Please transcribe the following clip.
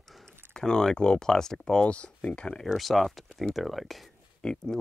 Kind of like little plastic balls. I think kind of airsoft. I think they're like 8